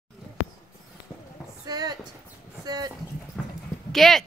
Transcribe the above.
Sit. Sit. Get.